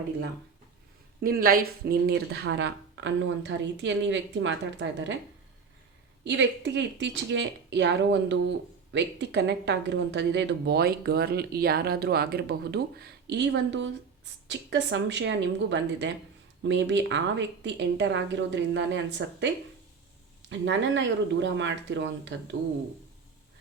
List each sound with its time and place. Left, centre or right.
1.2 s speech: right
6.2 s speech: right
20.5 s speech: right